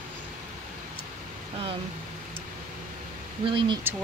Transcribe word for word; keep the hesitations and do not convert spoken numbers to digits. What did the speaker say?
Um, really neat to